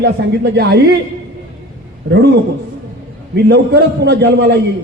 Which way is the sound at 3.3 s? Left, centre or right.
Right.